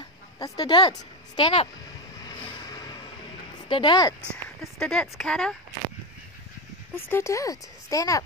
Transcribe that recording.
That's the dirt. Stand up. That's the dirt. That's the dirt, Carter. That's the dirt. Stand up.